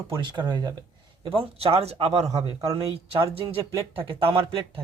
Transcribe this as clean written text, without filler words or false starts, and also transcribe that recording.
পরিষ্কার হয়ে যাবে এবং চার্জ আবার হবে, কারণ এই চার্জিং যে প্লেট থাকে, তামার প্লেট থাকে।